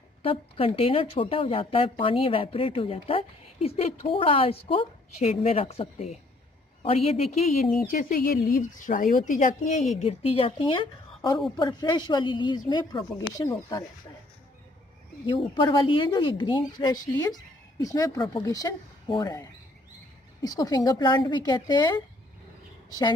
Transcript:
तब कंटेनर छोटा हो जाता है, पानी एवेपोरेट हो जाता है, इसलिए थोड़ा इसको शेड में रख सकते हैं। और ये देखिए, ये नीचे से ये लीव्स ड्राई होती जाती हैं, ये गिरती जाती हैं और ऊपर फ्रेश वाली लीव्स में प्रोपोगेशन होता रहता है। ये ऊपर वाली है जो ये green fresh leaves, इसमें प्रोपोगेशन हो रहा है। इसको फिंगर प्लांट भी कहते हैं।